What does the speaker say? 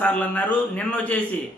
సార్లు అన్నారు. నిన్న వచ్చేసి.